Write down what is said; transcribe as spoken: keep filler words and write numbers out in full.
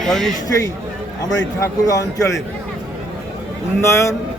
তাহলে নিশ্চয়ই আমরা এই ঠাকুরগাঁও অঞ্চলের উন্নয়ন।